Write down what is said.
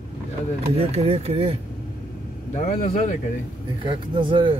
Къде, къде, къде? Давай назад, къде? И как назад?